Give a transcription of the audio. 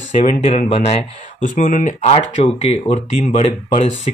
70 run बनाए, उसमें उन्होंने 8 चौके और 3 बड़े बड़े।